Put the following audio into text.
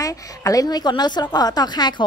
អាលីននេះគាត់នៅស្រុកតខែក្រោយ។